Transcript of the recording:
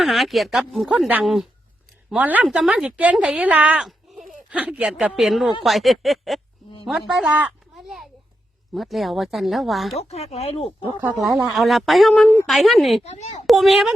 หาเกียรติกับคนดัง หมอลำจะมาสิเก่งไทยละ หาเกียรติกับเปลี่ยนลูกข่อย หมดไปละ หมดแล้วว่าจันแล้วว่า จกคักหลายลูก ลูกคักหลายละเอาละไปเฮามันไปหั่นนี่ผู้แม่มัน